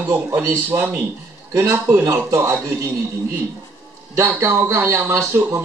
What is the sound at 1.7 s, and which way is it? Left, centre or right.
A man's voice, right.